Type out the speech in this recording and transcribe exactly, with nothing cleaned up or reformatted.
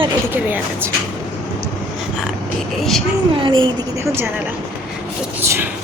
আর এদিকে রেয়াক আছে, আর এই আর এইদিকে দেখো জানালা। তো।